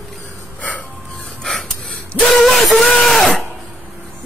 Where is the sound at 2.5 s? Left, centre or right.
Centre.